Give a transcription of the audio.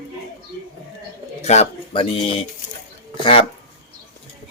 ครับ บัดนี้ ครับ